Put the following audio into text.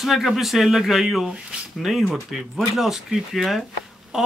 उसने कभी सेल लगाई हो? नहीं होती। वजह उसकी क्या है?